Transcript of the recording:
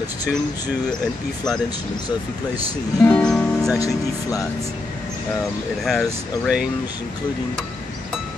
It's tuned to an E-flat instrument, so if you play C, it's actually E-flat. It has a range including